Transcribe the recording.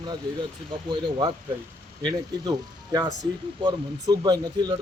જયરાજસિંહ બાપુ એને વાત થઈ, એણે કીધું કે આ સીટ ઉપર મનસુખભાઈ નથી લડતા.